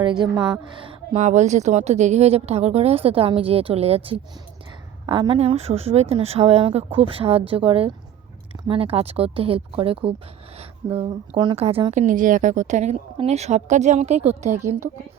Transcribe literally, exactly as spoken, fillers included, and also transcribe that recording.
এই যে মা মা বলছে তোমার তো দেরি হয়ে যাবে ঠাকুর ঘরে আসতে, তো আমি যেয়ে চলে যাচ্ছি। আর মানে আমার শ্বশুরবাড়িতে না সবাই আমাকে খুব সাহায্য করে, মানে কাজ করতে হেল্প করে খুব। তো কোনো কাজ আমাকে নিজে একা করতে হয় না, মানে সব কাজই আমাকেই করতে হয়, কিন্তু।